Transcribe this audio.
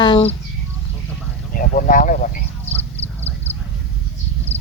าง เนี่ยบนรางเลยบัดนี้